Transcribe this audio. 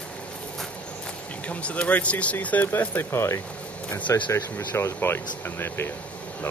You can come to the Road CC third birthday party in association with Charge Bikes and their beer.